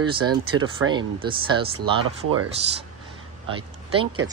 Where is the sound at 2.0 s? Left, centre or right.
Right.